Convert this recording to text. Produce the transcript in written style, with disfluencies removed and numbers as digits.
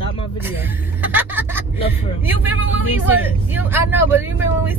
Not my video. No, for real. You remember when we was you? I know, but you remember when we